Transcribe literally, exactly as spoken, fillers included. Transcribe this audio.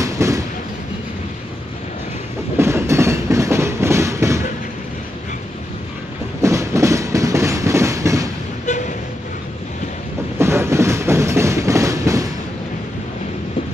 (no speech)